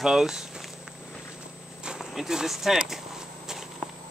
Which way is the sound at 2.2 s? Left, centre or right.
Centre.